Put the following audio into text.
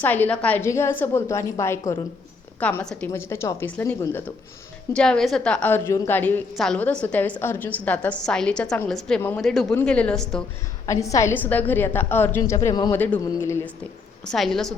सायलीला काळजी घ्या असं बोलतो आणि बाय करून कामासाठी म्हणजे त्याच्या ऑफिसला निघून जातो. ज्यावेळेस आता अर्जुन गाडी चालवत असतो त्यावेळेस अर्जुनसुद्धा आता सायलीच्या चांगलंच प्रेमामध्ये डुबून गेलेलो असतो आणि सायलीसुद्धा घरी आता अर्जुनच्या प्रेमामध्ये डुबून गेलेली असते. सायलीला सुद्धा.